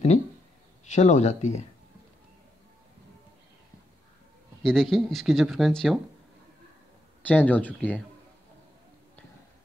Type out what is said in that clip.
इतनी स्लो हो जाती है। ये देखिए इसकी जो फ्रिक्वेंसी है वो चेंज हो चुकी है।